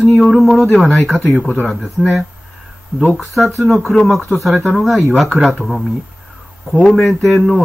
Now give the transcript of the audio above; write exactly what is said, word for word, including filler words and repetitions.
によるものではないかということなんですね。毒殺の黒幕とされたのが岩倉具視。孝明天皇。